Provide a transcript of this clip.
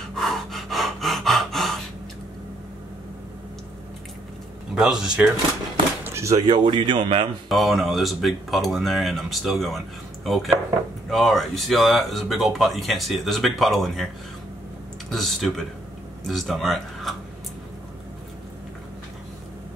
Belle's just here. She's like, yo, what are you doing, man? Oh no, there's a big puddle in there and I'm still going. Okay. All right, you see all that? There's a big old puddle. You can't see it. There's a big puddle in here. This is stupid. This is dumb. All right.